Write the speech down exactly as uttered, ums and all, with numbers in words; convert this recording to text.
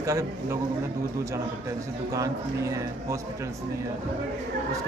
काफ़ी लोगों को मतलब दूर दूर जाना पड़ता है, जैसे दुकान नहीं है, हॉस्पिटल्स नहीं है। उसका।